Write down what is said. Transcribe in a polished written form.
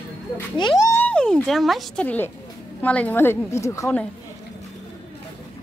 ए जा मा सिथारिले मालायनि भिडिअ खावनाय।